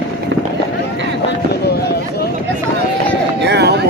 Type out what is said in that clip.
Yeah.